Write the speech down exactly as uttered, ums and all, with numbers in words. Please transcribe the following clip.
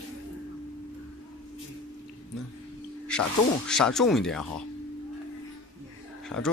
嗯，杀重杀重一点哈，杀重。